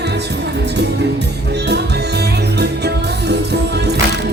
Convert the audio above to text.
ชวนชม ลมแรงมันดงทั่ว